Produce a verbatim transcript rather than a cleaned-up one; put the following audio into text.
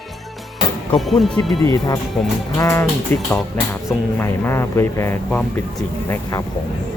ขอบคุณคลิปดีๆครับผมทาง TikTok นะครับส่งใหม่มาเผยแพร่ความเป็นจริงนะครับผม